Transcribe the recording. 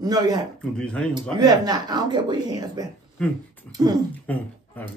No, you haven't. With these hands, You have not. I don't care where your hands been.